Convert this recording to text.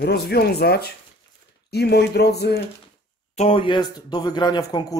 Rozwiązać i moi drodzy, to jest do wygrania w konkursie.